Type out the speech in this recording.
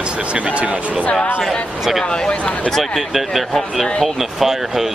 It's going to be too much of a landslide. It's like they're holding a fire hose.